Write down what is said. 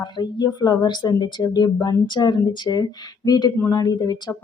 நிறைய ஃப்ளவர்ஸ் இருந்துச்சு, அப்படியே பஞ்சாக இருந்துச்சு. வீட்டுக்கு முன்னாடி இதை வச்சா.